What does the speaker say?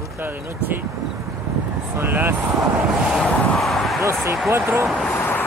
Ruta de noche, son las 12:04.